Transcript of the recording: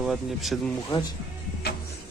Ładnie przedmuchać.